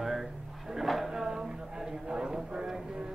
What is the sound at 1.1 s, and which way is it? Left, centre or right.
Speech, centre.